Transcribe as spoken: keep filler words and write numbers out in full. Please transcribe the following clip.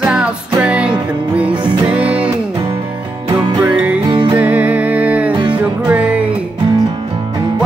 Our strength, and we sing your praises, you're great.